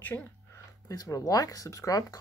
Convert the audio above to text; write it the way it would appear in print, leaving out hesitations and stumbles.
Watching. Please put a like, subscribe,